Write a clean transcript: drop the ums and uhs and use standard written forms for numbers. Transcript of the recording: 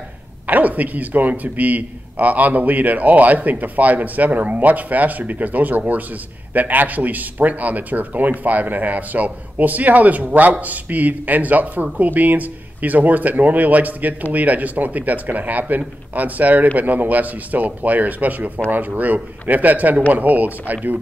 I don't think he's going to be on the lead at all. I think the 5 and 7 are much faster because those are horses that actually sprint on the turf going 5.5. So we'll see how this route speed ends up for Cool Beans. He's a horse that normally likes to get the lead. I just don't think that's going to happen on Saturday, but nonetheless, he's still a player, especially with Florent Geroux. And if that 10-1 holds, I do